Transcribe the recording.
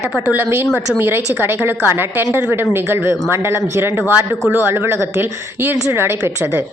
கட்டப்பட்டுள்ள மீன் மற்றும் இறைச்சி கடைகளுக்கான டெண்டர் விடும் நிகழ்வு மண்டலம் 2 வார்டு குழு அலுவலகத்தில் இன்று நடைபெற்றது.